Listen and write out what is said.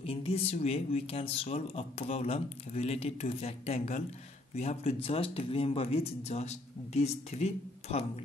In this way we can solve a problem related to rectangle. We have to just remember it's just these three formulas.